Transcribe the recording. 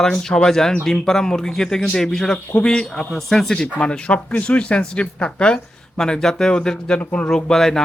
তারা কিন্তু সবাই জানেন ডিম পাড়া মুরগি খেতে কিন্তু এই বিষয়টা খুবই আপনার সেন্সিটিভ, মানে সব কিছুই সেন্সিটিভ থাকতে হয়, মানে যাতে ওদের যেন কোনো রোগ বালাই না।